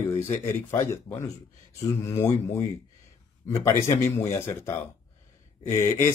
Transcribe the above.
Dice Eric Fayad. Bueno, eso es muy, muy, me parece a mí muy acertado.